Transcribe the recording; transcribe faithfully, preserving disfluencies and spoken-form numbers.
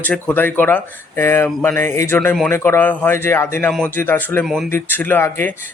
খোদাই করা। মানে এই জন্যই মনে করা হয় যে আদিনা মসজিদ আসলে মন্দির ছিল আগে।